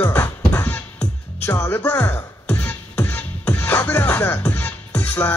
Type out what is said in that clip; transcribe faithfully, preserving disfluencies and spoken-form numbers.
Charlie Brown. Hop it out now. Slide.